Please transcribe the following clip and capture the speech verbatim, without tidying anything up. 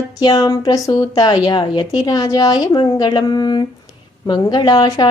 त्यां प्रसूताय यतिराजाय मङ्गलम्। मङ्गलाशा।